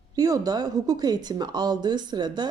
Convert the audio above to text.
Rio'da hukuk eğitimi aldığı sırada.